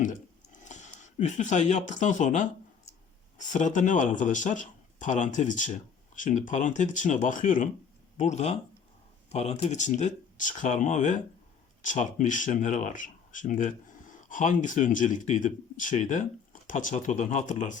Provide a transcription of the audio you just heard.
Şimdi üslü sayı yaptıktan sonra sırada ne var arkadaşlar? Parantez içi. Şimdi parantez içine bakıyorum. Burada parantez içinde çıkarma ve çarpma işlemleri var. Şimdi hangisi öncelikliydi şeyde? Paçato'dan hatırlarsanız.